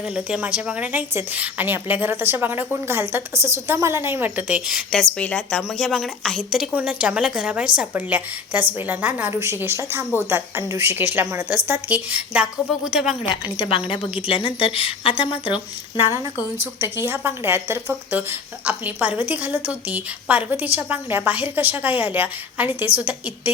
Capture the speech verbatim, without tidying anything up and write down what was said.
घालत या माझ्या बांगड्या नाहीच आहेत आणि आपल्या घरात अशा बांगड्या कोण घालतात असं सुद्धा मला नाही वाटत आहे. त्याच वेळेला आता मग ह्या बांगड्या आहेत तरी कोणाच्या, मला घराबाहेर सापडल्या. त्याच वेळेला नाना ऋषिकेशला थांबवतात आणि ऋषिकेशला म्हणत असतात की दाखव बघू त्या बांगड्या. आणि त्या बांगड्या बघितल्यानंतर आता मात्र नानांना कळून चुकतं की ह्या बांगड्या तर फक्त आपली पार्वती घालत होती, पार्वतीच्या बांगड्या बाहेर कशा काय आल्या आणि ते सुद्धा इथे.